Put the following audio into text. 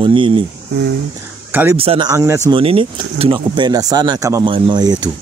Monini. Karibu sana Agnes Monini, tunakupenda sana kama mama yetu.